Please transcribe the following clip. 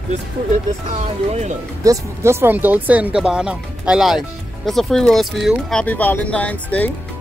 This hand, you know. This from Dolce and Gabbana. I lie. This is a free rose for you. Happy Valentine's Day.